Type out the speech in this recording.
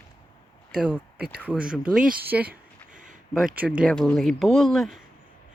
Так, підходжу ближче, бачу для волейбола.